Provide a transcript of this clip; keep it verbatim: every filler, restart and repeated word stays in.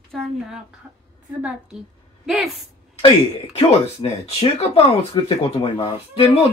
ザナかつばきです。はい、今日はですね、中華パンを作っていこうと思います。で、もう